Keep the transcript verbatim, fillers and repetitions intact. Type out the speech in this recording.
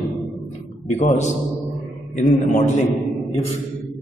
Because in modeling, if